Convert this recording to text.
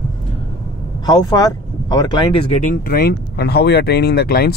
How far our client is getting trained and how we are training the clients.